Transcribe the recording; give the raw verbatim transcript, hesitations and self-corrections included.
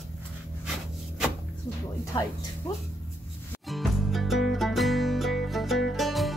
This one's really tight. Whoop.